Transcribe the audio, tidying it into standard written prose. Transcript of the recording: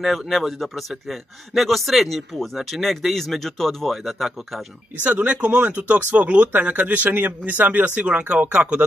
Ne vodi do prosvetljenja. Nego srednji put, znači negde između to dvoje, da tako kažem. I sad u nekom momentu tog svog lutanja, kad više nisam bio siguran kao kako da